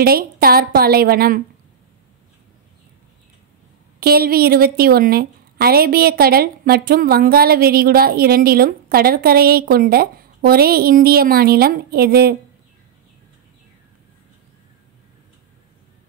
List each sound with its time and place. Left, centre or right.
0.0 s a woman's voice: right
4.0 s a woman's voice: right